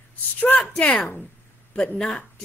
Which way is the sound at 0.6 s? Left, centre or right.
Centre.